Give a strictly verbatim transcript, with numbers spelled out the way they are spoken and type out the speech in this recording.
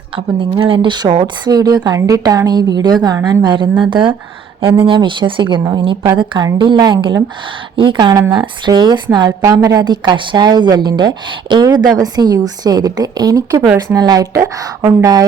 അപ്പോൾ നിങ്ങൾ എന്റെ ഷോർട്സ് വീഡിയോ കണ്ടിട്ടാണ് ഈ വീഡിയോ കാണാൻ വരുന്നത് എന്ന് ഞാൻ വിശ്വസിക്കുന്നു. ഇനിയിപ്പോൾ അത് കണ്ടില്ല എങ്കിലും ഈ കാണുന്ന ശ്രേയസ് നാൽപ്പാമരാദി കഷായ ജെല്ലിന്റെ ഏഴ് ദിവസം യൂസ് ചെയ്തിട്ട് എനിക്ക് പേഴ്സണലായിട്ട് ഉണ്ടായ.